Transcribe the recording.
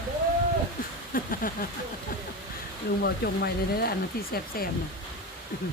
ลุงบอกจงไว้เลยเด้ออันนั้นที่แซ่บๆนะ